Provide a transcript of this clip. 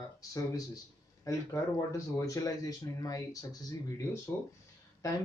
Services. I'll cover what is virtualization in my successive videos. So time.